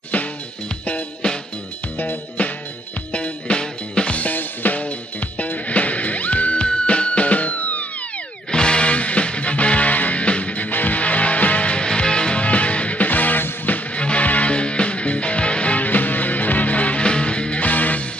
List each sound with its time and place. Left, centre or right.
2.0 s music: left
3.1 s music: left
4.6 s music: left
5.4 s music: left
8.5 s music: left
10.7 s music: left
13.9 s music: left
17.6 s music: left